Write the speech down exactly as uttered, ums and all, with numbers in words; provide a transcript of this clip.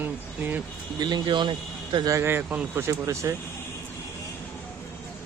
বিল্ডিংটি অনেকটা জায়গায় এখন খসে পড়েছে।